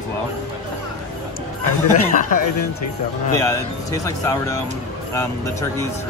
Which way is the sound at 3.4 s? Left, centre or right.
Centre.